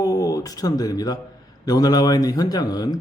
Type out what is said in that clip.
추천드립니다. 네, 오늘 나와 있는 현장은